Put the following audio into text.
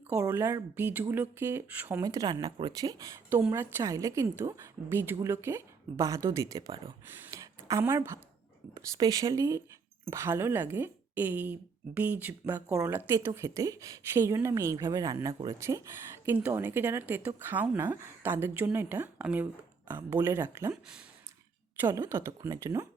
করলার বীজগুলোকে সমেত রান্না করেছি, তোমরা চাইলে কিন্তু বীজগুলোকে বাদও দিতে পারো। আমার স্পেশালি ভালো লাগে এই বীজ বা করলা তেতো খেতে, সেই জন্য আমি এইভাবে রান্না করেছি। কিন্তু অনেকে যারা তেতো খাও না তাদের জন্য এটা আমি বলে রাখলাম। চলো ততক্ষণের জন্য।